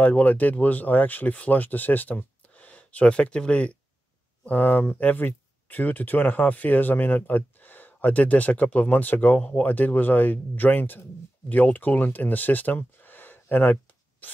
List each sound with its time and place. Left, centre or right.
0.0 s speech: left
4.5 s speech: left